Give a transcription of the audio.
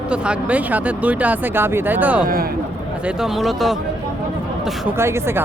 তো থাকবেই, সাথে দুইটা আছে গাভী, তাই তো? আচ্ছা, এই তো মূলত তো শুকাই গেছে।